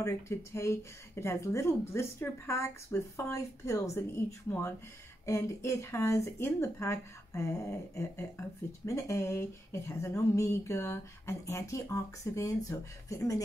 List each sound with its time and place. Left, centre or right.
0.0 s speech: left
5.2 s speech: left